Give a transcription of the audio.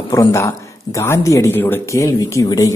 அப்புறம்தான் காந்தியடிகளோட கேள்விக்கு விடை.